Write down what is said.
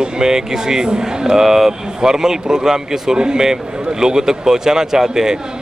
में, किसी formal programme के स्वरूप में लोगों तक पहुंचाना चाहते हैं।